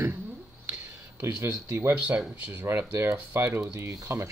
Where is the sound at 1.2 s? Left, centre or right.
Right.